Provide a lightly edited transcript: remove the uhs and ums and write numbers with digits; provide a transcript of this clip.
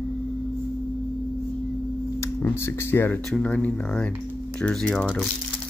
160 out of 299. Jersey auto.